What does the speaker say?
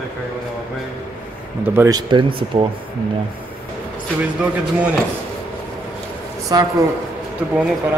Jau nelabai. Nu, dabar iš principo ne. Įsivaizduokit žmonės. Sako, tu buvo.